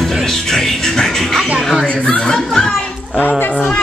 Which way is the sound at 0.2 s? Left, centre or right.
Centre.